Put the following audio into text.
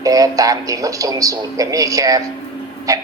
แต่ตามที่มันตรงสูตรก็มีแค่